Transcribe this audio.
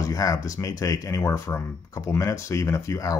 You have, this may take anywhere from a couple minutes to even a few hours.